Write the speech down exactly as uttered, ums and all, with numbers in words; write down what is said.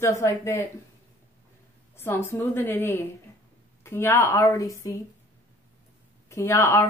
Stuff like that. So I'm smoothing it in. Can y'all already see? Can y'all already